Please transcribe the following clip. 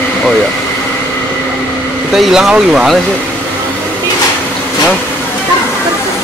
Oh iya. Kita hilang apa gimana sih? Hah?